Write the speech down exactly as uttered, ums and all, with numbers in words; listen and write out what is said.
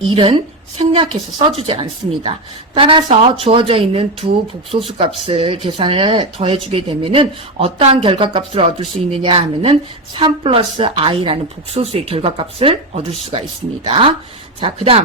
일은 생략해서 써주지 않습니다. 따라서 주어져 있는 두 복소수 값을 계산을 더해주게 되면은 어떠한 결과값을 얻을 수 있느냐 하면은 삼 플러스 i라는 복소수의 결과값을 얻을 수가 있습니다. 자, 그 다음.